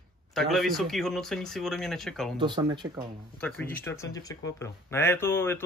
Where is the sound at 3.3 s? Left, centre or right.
Centre.